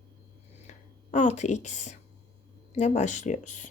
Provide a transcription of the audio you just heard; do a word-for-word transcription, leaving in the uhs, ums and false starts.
altı x ile başlıyoruz.